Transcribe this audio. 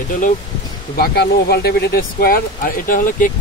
এটা হলো বাঁকানো ওভাল টাইপের, এটা স্কোয়ার, আর এটা হলো কেক।